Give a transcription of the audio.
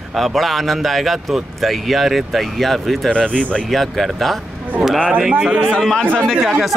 बड़ा आनंद आएगा। तो दैया रे दैया विद रवि भैया गर्दा उड़ा देंगे। सलमान सर ने क्या क्या?